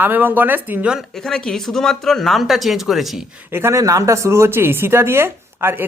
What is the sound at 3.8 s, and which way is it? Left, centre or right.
Speech, right.